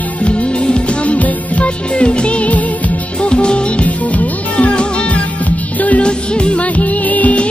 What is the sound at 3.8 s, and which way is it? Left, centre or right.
Music, left.